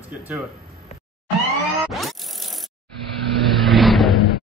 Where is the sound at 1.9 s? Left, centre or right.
Centre.